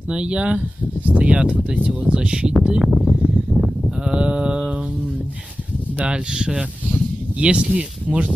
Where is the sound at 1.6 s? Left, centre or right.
Centre.